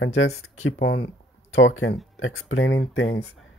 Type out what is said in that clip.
Can just keep on talking, explaining things.